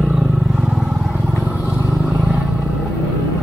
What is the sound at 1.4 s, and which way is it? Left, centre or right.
Vehicle, right.